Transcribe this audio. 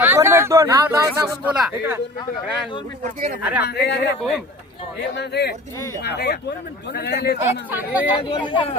2 minute, 2 नाव सांगून बोला. एक छान.